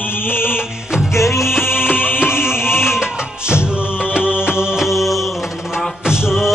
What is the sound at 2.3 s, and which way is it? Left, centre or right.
Music, left.